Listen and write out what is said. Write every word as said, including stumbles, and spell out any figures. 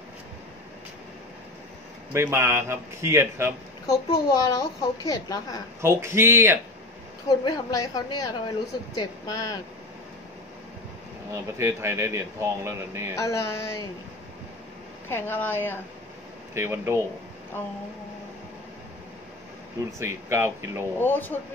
ไม่มาครับ เครียดครับ เขากลัวแล้วเขาเข็ดแล้วค่ะ เขาเครียด คุณไปทำอะไรเขาเนี่ยทำไมรู้สึกเจ็บมาก ประเทศไทยได้เหรียญทองแล้วเหรอเนี่ย อะไร แข่งอะไรอ่ะ เทควันโด อ๋อ รุ่นสี่เก้ากิโล โอ้ชุด